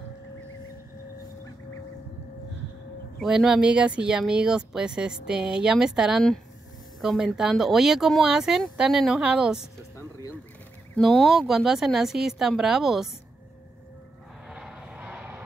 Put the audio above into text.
Bueno, amigas y amigos, pues ya me estarán comentando. Oye, ¿cómo hacen? ¿Están enojados? Se están riendo. No, cuando hacen así están bravos.